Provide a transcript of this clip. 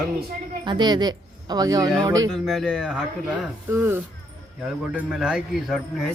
ಅದೇ ಅದೇ ಅವಾಗ ನೋಡಿ. ಎಳಗೊಡ್ಡದ ಮೇಲೆ ಹಾಕುದ. ಎಳಗೊಡ್ಡದ ಮೇಲೆ ಹಾಕಿ ಸರ್ಪಣಿ.